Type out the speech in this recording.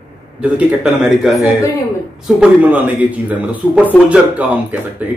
जैसे कि captain America है, सुपर ह्यूमन बनाने की चीज है, मतलब सुपर सोल्जर का हम कह सकते हैं।